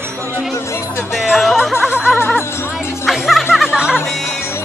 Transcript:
Larissaville.